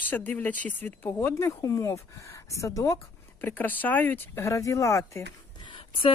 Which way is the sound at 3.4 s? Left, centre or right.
Left.